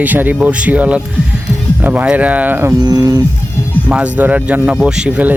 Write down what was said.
সারি বড়শিওয়ালা ভাইরা মাছ ধরার জন্য বড়শি ফেলে।